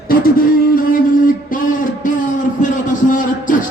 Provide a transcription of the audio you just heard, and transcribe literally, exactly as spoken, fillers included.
ততদিন আওয়ামী লীগ বারবার ফেরত আসার চেষ্টা।